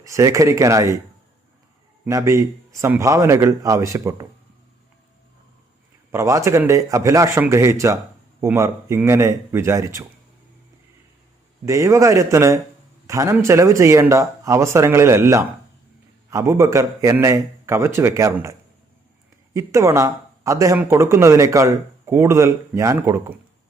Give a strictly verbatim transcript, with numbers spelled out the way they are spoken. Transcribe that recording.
ശേഖരിക്കാനായി നബി സംഭാവനകൾ ആവശ്യപ്പെട്ടു. പ്രവാചകന്റെ അഭിലാഷം ഗ്രഹിച്ച ഉമർ ഇങ്ങനെ വിചാരിച്ചു: ദൈവകാര്യത്തിന് ധനം ചെലവ് ചെയ്യേണ്ട അവസരങ്ങളിലെല്ലാം അബൂബക്കർ എന്നെ കവച്ചു വെക്കാറുണ്ട്. ഇത്തവണ അദ്ദേഹം കൊടുക്കുന്നതിനേക്കാൾ കൂടുതൽ ഞാൻ കൊടുക്കും.